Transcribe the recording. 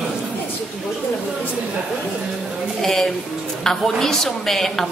Ότι μπορείτε να βοηθήσετε πιο πολύ. Αγωνίζομαι.